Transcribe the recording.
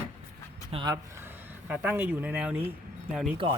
นะครับ ขาตั้งจะอยู่ในแนวนี้ แนวนี้ก่อน